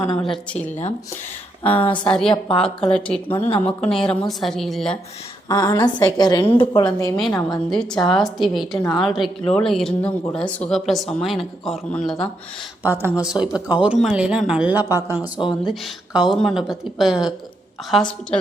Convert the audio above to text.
வளர்ச்சி இல்லை, சரியாக பார்க்கல ட்ரீட்மெண்ட், நமக்கும் நேரமும் சரியில்லை. ஆனால் ரெண்டு குழந்தையுமே நான் வந்து ஜாஸ்தி வெயிட்டு 4.5 கிலோவில் இருந்தும் கூட சுகப்பிரசவமாக எனக்கு கவர்மெண்டில் தான் பார்த்தாங்க. ஸோ இப்போ கவர்மெண்ட்லாம் நல்லா பார்க்காங்க. ஸோ வந்து கவர்மெண்ட்டை பற்றி இப்போ ஹாஸ்பிட்டல்.